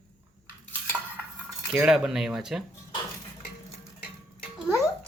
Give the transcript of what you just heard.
કેળા બનાવ્યા છે.